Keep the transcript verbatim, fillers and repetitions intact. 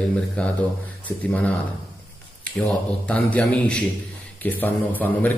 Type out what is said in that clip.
Il mercato settimanale. Io ho tanti amici che fanno, fanno mercato.